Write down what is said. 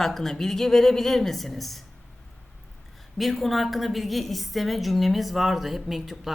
Hakkında bilgi verebilir misiniz? Bir konu hakkında bilgi isteme cümlemiz vardı hep mektuplarda.